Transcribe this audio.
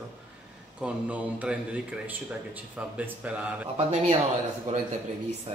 Con un trend di crescita che ci fa ben sperare. La pandemia non era sicuramente prevista.